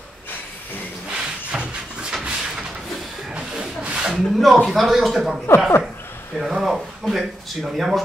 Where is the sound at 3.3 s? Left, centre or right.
Centre.